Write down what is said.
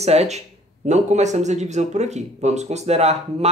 7, não começamos a divisão por aqui. Vamos considerar